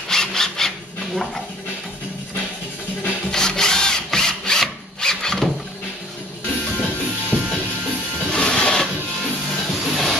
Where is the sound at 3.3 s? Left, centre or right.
Centre.